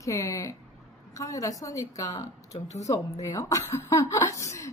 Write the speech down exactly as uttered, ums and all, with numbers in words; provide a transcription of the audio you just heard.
이렇게 카메라 서니까 좀 두서없네요.